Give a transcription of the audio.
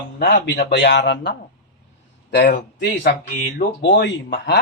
Na, binabayaran na. 30, isang kilo, boy, mahal.